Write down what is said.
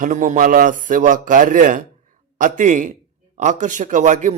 ಹನುಮಮಾಲಾ ಸೇವಾ ಕಾರ್ಯ ಅತಿ ಆಕರ್ಷಕವಾಗಿ.